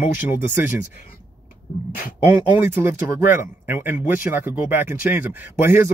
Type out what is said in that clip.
Emotional decisions, only to live to regret them and wishing I could go back and change them. But here's the